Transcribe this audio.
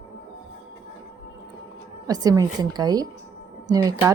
ಹಸಿಮೆಣಸಿನ್ಕಾಯಿ. ನೀವು ಖಾರ.